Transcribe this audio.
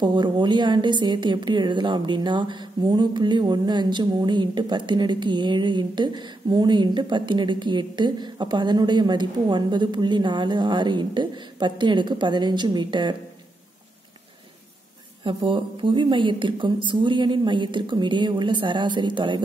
இப்போ ஒரு ஒளியாண்டை சேர்த்து எப்படி எழுதலாம் அப்படின்னா 3.153 × 10⁷ × 3 × 10⁸. அப்போ அதனுடைய மதிப்பு 9.46 × 10⁻¹⁵ மீட்டர். அப்போது புவி மையத்திற்கும் சூரியனின் மையத்திற்கும் இடையே உள்ள சராசரி தொலைவு.